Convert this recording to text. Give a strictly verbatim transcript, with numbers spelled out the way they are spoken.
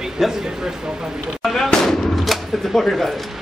Yep. Don't worry about it.